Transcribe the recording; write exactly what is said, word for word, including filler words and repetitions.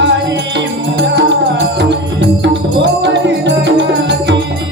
Murari Govardhan.